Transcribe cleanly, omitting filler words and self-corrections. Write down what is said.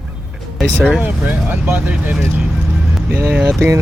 Hi, sir. Pre, unbothered energy. Tingnan natin.